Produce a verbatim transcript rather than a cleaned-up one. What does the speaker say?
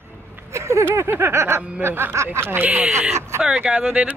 Nou, mug. Ik ga helemaal dood. Sorry guys, I did.